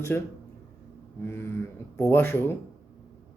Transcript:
হচ্ছে প্রবাসেও।